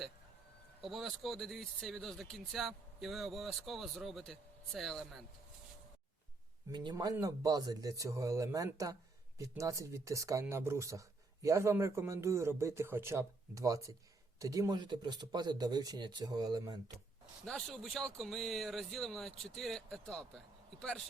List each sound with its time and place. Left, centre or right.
0.8 s speech: centre
6.7 s speech: centre
17.4 s speech: centre